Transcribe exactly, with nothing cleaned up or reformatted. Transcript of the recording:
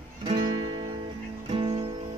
(no speech)